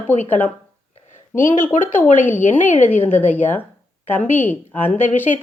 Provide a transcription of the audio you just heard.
தப்புவிக்கலாம். நீங்கள் கொடுத்த ஓலையில் என்ன எழுதியிருந்தது ஐயா? தம்பி, அந்த விஷயத்தை.